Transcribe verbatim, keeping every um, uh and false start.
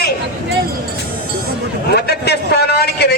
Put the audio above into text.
మొదటి స్థానానికి.